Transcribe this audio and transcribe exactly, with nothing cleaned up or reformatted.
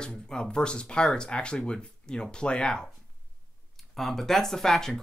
uh, versus Pirates actually would, you know, play out. Um, but that's the faction.